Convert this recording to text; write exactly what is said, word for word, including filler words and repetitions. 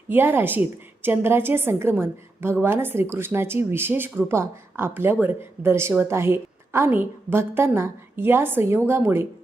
या राशीत चंद्राचे संक्रमण भगवान श्रीकृष्णाची विशेष कृपा आपल्यावर दर्शवत आहे आणि भक्तांना या संयोगामुळे.